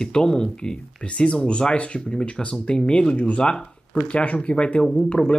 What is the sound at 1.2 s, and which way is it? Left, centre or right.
Speech, left.